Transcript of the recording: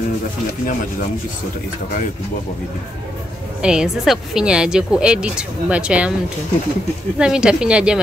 Unaweza finya finya macho za mtu isitokage kubwa kwa video. Eh, sasa kufinya aje? Kuedit macho ya mtu. Sasa mimi nitafinya aje?